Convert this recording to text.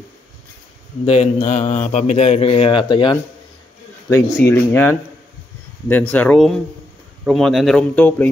And then, family area yata yan. Plain ceiling yan. And then sa room, room 1 and room 2, plain.